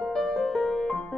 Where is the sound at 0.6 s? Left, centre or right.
Centre.